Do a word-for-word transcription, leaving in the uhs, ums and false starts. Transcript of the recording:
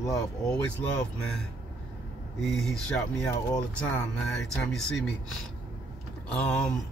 Love, always love, man. He, he shout me out all the time, man. Every time you see me. Um.